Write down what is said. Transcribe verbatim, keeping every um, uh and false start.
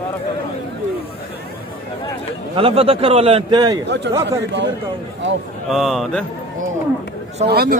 خلافه ذكر ولا إنتاج؟ ذكر الكبير ده اهو. آه ده. يا عم.